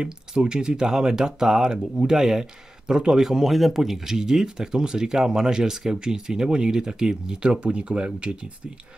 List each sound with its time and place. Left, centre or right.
0.0 s speech: right